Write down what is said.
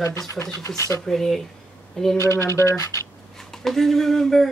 God, this photo shoot is so pretty. I didn't remember.